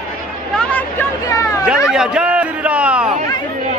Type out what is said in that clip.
जल गया। जय श्री राम।